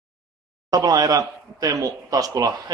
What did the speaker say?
Tapiolan Erä Teemu Taskula.